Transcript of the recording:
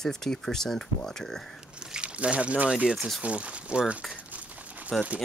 50% water. And I have no idea if this will work, but the